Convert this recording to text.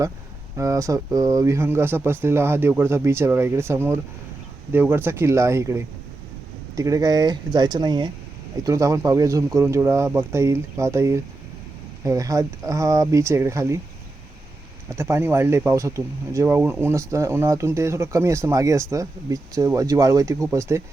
असं विहंग असा पसरलेला हा देवगडचा बीच आहे बघा. इकडे समोर देवगडचा किल्ला आहे इकडे. तिकडे काय जायचं नाही आहे, इथूनच आपण पाहूया झूम करून जेवढा बघता येईल, पाहता येईल. हा हा बीच आहे इकडे खाली. आता पाणी वाढले पावसातून. जेव्हा ऊन असतं, उन्हाळ्यातून ते थोडं कमी असतं, मागे असतं. बीचचं जी वाळू आहे ती खूप असते.